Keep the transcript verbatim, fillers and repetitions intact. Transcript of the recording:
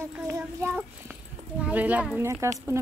Că eu vreau la Vrei la bunica, spune.